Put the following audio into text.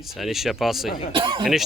Sen iş yaparsın. Enişte.